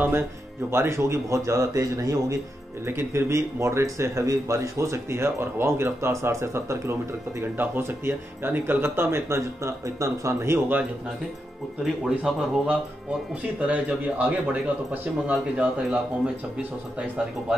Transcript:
में जो बारिश होगी बहुत ज़्यादा तेज नहीं होगी, लेकिन फिर भी मॉडरेट से हैवी बारिश हो सकती है और हवाओं की रफ्तार 60 से 70 किलोमीटर प्रति घंटा हो सकती है। यानी कलकत्ता में इतना नुकसान नहीं होगा जितना कि उत्तरी उड़ीसा पर होगा। और उसी तरह जब ये आगे बढ़ेगा तो पश्चिम बंगाल के ज़्यादातर इलाकों में 26 और 27 तारीख को।